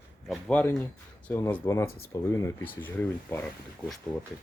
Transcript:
Обварені. Це у нас 12,5 тисяч гривень пара буде коштувати.